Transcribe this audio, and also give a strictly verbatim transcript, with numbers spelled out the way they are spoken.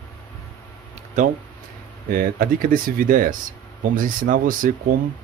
Então, é, a dica desse vídeo é essa. Vamos ensinar você como